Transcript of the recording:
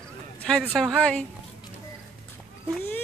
Hi, hi.